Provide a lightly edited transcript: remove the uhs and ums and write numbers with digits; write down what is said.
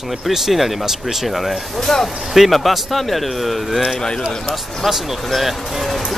プリスティーナにいます。プリスティーナね。で、今バスターミナルでね、今いるんで、バスに乗ってね、プ